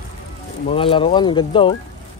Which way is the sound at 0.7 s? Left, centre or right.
Centre.